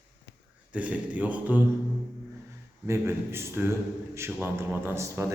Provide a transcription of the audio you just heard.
Defekti yoxdur. Mebel üstü işıqlandırmadan istifadə.